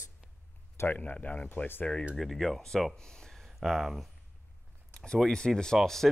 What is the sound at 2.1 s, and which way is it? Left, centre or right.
Speech, centre.